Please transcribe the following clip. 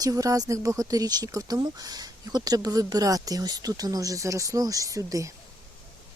Різних багаторічників, тому його треба вибирати. Ось тут воно вже заросло аж сюди.